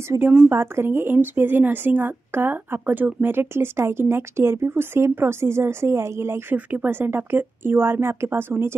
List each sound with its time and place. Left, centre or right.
0.2 s speech: centre
0.5 s speech: right
6.5 s speech: right